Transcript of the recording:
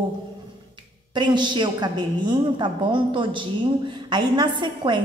Preencher o cabelinho, tá bom? Todinho. Aí, na sequência,